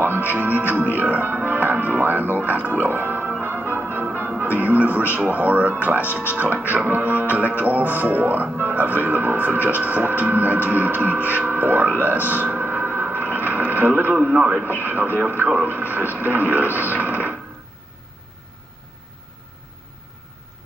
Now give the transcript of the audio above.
Lon Chaney Jr. and Lionel Atwill. The Universal Horror Classics Collection. Collect all four. Available for just $14.98 each or less. A little knowledge of the occult is dangerous.